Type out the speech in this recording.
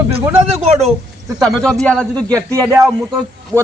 ભેગો ના છે ગોડો. તો તમે તો બી આલા તો ઘેરથી હેડ્યા આવો, હું તો.